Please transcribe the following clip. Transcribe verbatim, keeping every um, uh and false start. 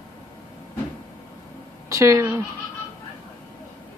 Two.